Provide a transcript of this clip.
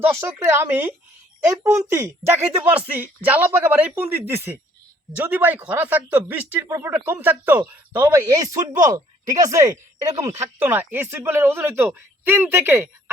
দর্শকরে আমি এই পুন্তি দেখাইতে পারছি যে আল্লাহ পাক আবার এই পুন্তি দিছে। যদি ভাই খরা থাকতো, বৃষ্টির প্রভাবটা কম থাকতো, তবে ভাই এই ফুটবল, ঠিক আছে, এরকম থাকতো না। এই ফুটবলের ওজন হইতো 3 থেকে